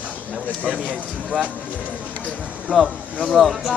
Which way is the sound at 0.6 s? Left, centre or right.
Right.